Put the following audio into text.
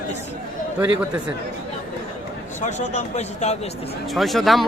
তৈরি করতেছেন। 600 দাম পাইছি, তাও বেচতেছি। 600 দাম।